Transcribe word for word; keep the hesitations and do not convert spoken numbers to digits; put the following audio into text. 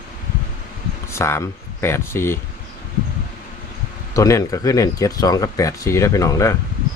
สามแปดสี่ ตัวเน้นก็คือเน้นเจ็ดสองกับแปดสี่แล้วพี่น้องเด้อ